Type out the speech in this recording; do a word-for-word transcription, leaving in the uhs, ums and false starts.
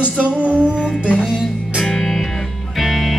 Don't bend.